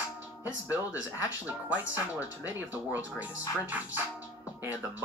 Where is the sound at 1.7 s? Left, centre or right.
Centre.